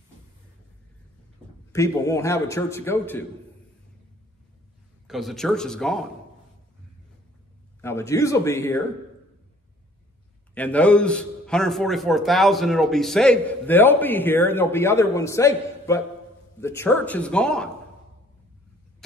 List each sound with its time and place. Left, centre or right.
1.7 s a man's voice: centre
5.0 s a man's voice: centre
7.8 s a man's voice: centre
10.5 s a man's voice: centre